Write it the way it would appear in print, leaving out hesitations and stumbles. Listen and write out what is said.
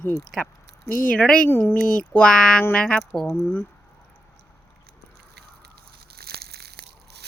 นี่ครับมีริงมีกวางนะครับผม